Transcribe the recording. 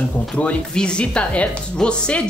Controle. Visita, você